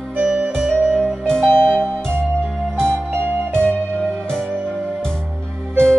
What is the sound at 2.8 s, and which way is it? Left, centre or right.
Music, right.